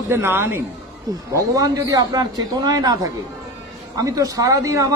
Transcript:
মধ্যে না আনেন, ভগবান যদি আপনার চেতনায় না থাকে, আমি তো সারাদিন আমার।